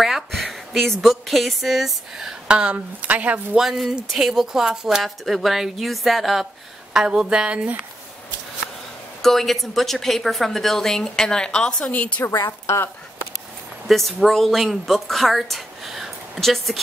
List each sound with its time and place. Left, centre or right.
0.0 s a woman's voice: centre
2.4 s speech: right
2.7 s a woman's voice: right
3.5 s a woman's voice: centre
6.9 s speech: centre
9.2 s a woman's voice: centre; by 12.2 s left
12.3 s a woman's voice: left
13.8 s a woman's voice: centre
15.5 s a sound: centre
16.3 s a woman's voice: centre